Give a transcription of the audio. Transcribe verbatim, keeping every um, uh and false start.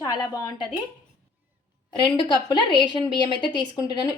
చాలా బాగుంటుంది. రెండు కప్పుల రేషన్ బియ్యం అయితే తీసుకుంటున్నాను.